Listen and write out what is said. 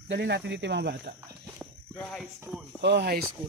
Dali natin dito yung mga bata. High school. Oh, high school.